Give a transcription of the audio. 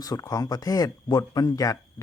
สุดของประเทศ บทบัญญัติ